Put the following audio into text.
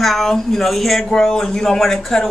How, you know, your hair grow and you don't want to cut.